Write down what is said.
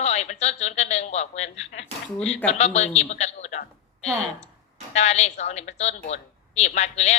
อยมันส้น0กับ1บอกเพิ่น 0กับ เพิ่นมาเบิ่งคลิปมันก็รู้ดอก ค่ะ แต่ว่าเลข2นี่มันส้นบนที่มักอยู่แล้